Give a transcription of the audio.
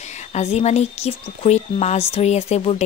আজি মানে কি পুখুৰীত মাছ ধৰি আছে এইবোৰ।